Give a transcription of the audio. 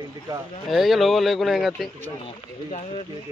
ఏ logo లేకున్నా ఏం కత్తి.